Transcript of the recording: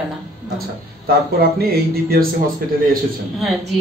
না। আচ্ছা, তারপর আপনি এই ডিপিআরসি হসপিটালে এসেছেন। হ্যাঁ জি।